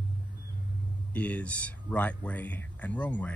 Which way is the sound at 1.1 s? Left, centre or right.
Centre.